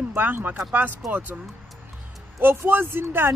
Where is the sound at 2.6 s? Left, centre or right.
Right.